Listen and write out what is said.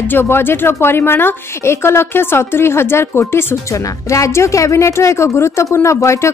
ରାଜ୍ୟ ବଜେଟର ପରିମାଣ 1,70,000 କୋଟି ସୂଚନା। ରାଜ୍ୟ କ୍ୟାବିନେଟର ଏକ ଗୁରୁତ୍ୱପୂର୍ଣ୍ଣ ବୈଠକ।